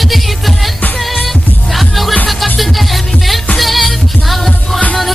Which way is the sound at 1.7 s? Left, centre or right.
Centre.